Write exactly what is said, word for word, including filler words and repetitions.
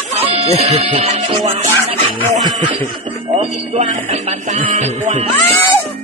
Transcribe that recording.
Nakakuha, nakakuha. O iswang tagpasakwa.